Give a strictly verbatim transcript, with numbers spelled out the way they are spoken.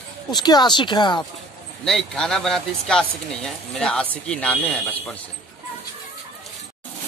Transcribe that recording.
उसके आशिक हैं आप? नहीं, खाना बनाते इसका आशिक नहीं है, मेरा आशिकी नामे है बचपन से।